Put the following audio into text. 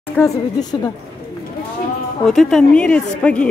Рассказывай, иди сюда. Вот это меряет сапоги.